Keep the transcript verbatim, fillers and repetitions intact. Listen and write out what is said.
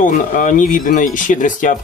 Невиданной щедрости от